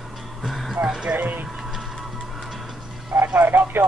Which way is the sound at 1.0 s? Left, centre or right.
Right.